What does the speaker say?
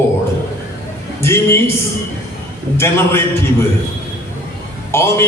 G means generative. O.